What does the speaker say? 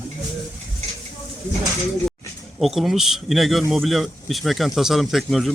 Okulumuz İnegöl Mobilya İç Mekan Tasarım Teknoloji.